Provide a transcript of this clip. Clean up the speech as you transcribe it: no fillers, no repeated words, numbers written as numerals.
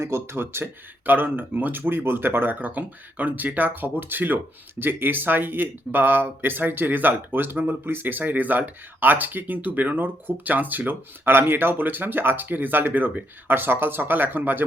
করতে হচ্ছে, কারণ মজবুরি বলতে পারো একরকম। কারণ যেটা খবর ছিল যে এসআই বা এসআইয়ের যে result, West Bengal police SI result আজকে কিন্তু বেরোনোর খুব চান্স ছিল। আর আমি এটাও বলেছিলাম যে আজকে রেজাল্ট বেরোবে। আর সকাল সকাল এখন বাজে।